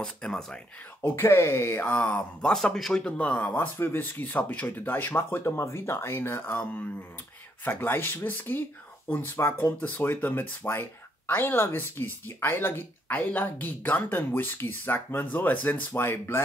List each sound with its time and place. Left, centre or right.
0.0 s speech: centre
1.0 s speech: left
2.0 s speech: left
2.5 s speech: centre
3.2 s speech: left